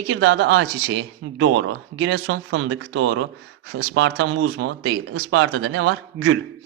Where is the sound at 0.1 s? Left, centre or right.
Right.